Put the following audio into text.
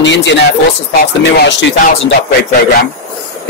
The Indian Air Force as part of the Mirage 2000 upgrade program.